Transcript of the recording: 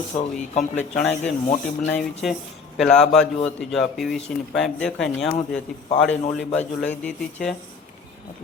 છો એ કમ્પ્લીટ ચણાઈ ગઈ ને મોટી બનાવી છે. પેલા આ બાજુ હતી, જો આ પીવીસીની પાઇપ દેખાય ને ત્યાં સુધી હતી, પાડીને ઓલી બાજુ લઈ દીધી છે.